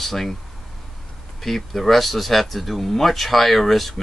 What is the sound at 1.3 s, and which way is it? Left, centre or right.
Speech, centre.